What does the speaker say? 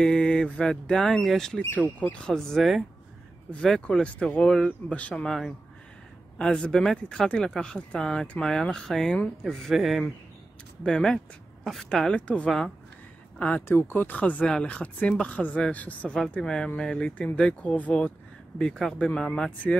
ועדיין יש לי תעוקות חזה וכולסטרול בשמיים. אז באמת התחלתי לקחת את מעיין החיים, ובאמת, הפתעה לטובה, התעוקות חזה, הלחצים בחזה שסבלתי מהם לעיתים די קרובות, בעיקר במאמץ.